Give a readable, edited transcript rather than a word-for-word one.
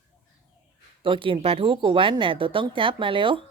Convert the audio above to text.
ตั๋วกิ๋นปลาทูกู้วันน่ะ ตั๋วต้องจับมาเร็ว